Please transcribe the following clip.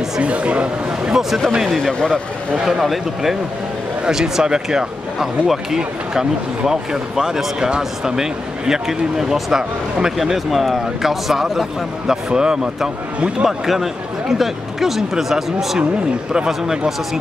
Sim, claro. E você também, Lili, agora voltando além do prêmio, a gente sabe aqui a rua aqui, Canuto Val, que é várias casas também, e aquele negócio da, como é que é mesmo? A calçada da fama e tal. Muito bacana. Então, por que os empresários não se unem para fazer um negócio assim?